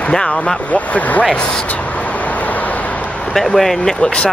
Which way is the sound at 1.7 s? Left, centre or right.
Left.